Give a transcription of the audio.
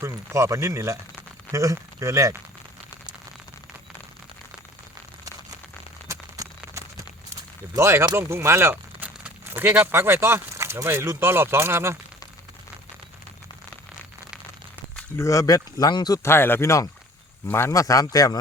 พิ่งพ้อปลานิลนี่แหละ เทื่อแรก เรียบร้อยครับ ลงถุงหมานแล้ว โอเคครับ ปักไว้ต่อ เดี๋ยวไว้ลุ้นต่อรอบสองนะครับเนาะ เหลือเบ็ดหลังสุดท้ายแล้วพี่น้อง หมานมาสามแต้มแล้ว